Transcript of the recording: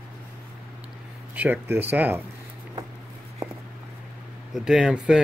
Check this out. The damn thing.